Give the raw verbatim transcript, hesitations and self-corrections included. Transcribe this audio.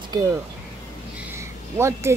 Go. What did